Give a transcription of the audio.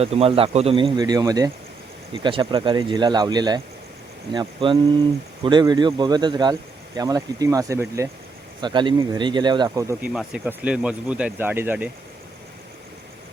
तुम्हाला दाखवतो मी व्हिडिओमध्ये की कशा प्रकारे झिला लावलेला आहे आणि आपण पुढे व्हिडिओ बघतच राहाल की आम्हाला किती मासे भेटले. सकाळी मी घरी गेल्यावर दाखवतो की मासे कसले मजबूत आहेत, जाडे जाडे.